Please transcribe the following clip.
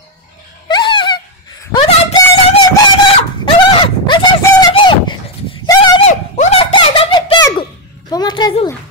O Datena me pegou! Sai daqui! Sai daqui! O Datena me pego! Vamos atrás do Léo.